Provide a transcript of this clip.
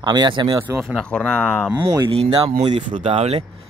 Amigas y amigos, tuvimos una jornada muy linda, muy disfrutable.